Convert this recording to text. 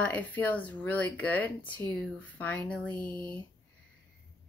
It feels really good to finally